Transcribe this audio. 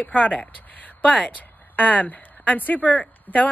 Product. But I'm super, though.